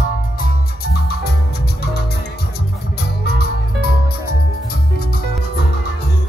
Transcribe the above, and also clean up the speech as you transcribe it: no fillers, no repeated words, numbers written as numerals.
(no speech)